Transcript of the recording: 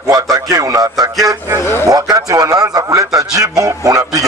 Kuattaquer unaattaquer, wakati wanaanza kuleta jibu unapiga.